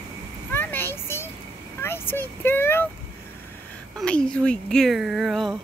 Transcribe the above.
Hi, Macy. Hi, sweet girl. Hi, sweet girl.